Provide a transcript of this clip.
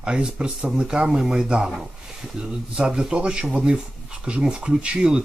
А й з представниками Майдану. Задля того, щоб вони, скажімо, включили.